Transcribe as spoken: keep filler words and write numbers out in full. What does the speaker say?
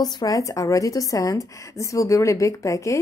Threads are ready to send. This will be really big package.